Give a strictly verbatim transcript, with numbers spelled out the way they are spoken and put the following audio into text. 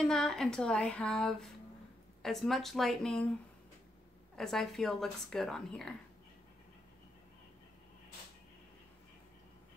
That until I have as much lightning as I feel looks good on here.